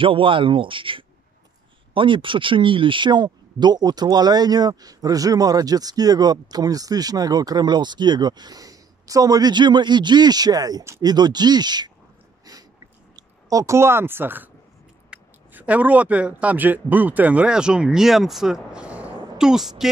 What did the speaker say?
Działalność. Oni przyczynili się do utrwalenia reżimu radzieckiego, komunistycznego, kremlowskiego. Co my widzimy i dzisiaj, i do dziś. O kłamcach. W Europie, tam gdzie był ten reżim, Niemcy, Tusk.